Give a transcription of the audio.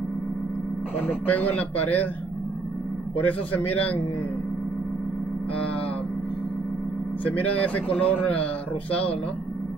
Cuando pego en la pared, por eso se miran ese color rosado, ¿no?